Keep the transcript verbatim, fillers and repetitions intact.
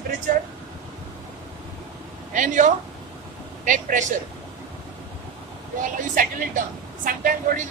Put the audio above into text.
Temperature and your back pressure. You, you settle it down. Sometimes what is